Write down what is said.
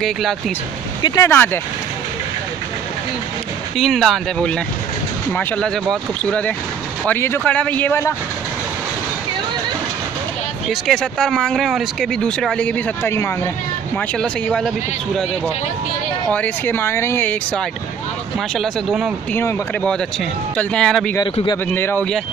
1,30,000। कितने दांत है? 3 दांत है बोल रहे हैं। माशाल्लाह से बहुत खूबसूरत है। और ये जो खड़ा है ये वाला, इसके 70 मांग रहे हैं और इसके भी दूसरे वाले के भी 70 ही मांग रहे हैं। माशाल्लाह से ये वाला भी खूबसूरत है बहुत। और इसके मांग रहे हैं 160। माशाल्लाह से दोनों तीनों बकरे बहुत अच्छे हैं। चलते हैं यार अभी घर, क्योंकि अब अंधेरा हो गया है।